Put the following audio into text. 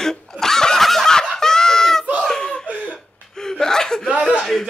لا لا.